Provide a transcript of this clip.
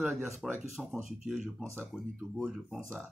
De la diaspora qui sont constitués, je pense à Kodi Togo, je pense à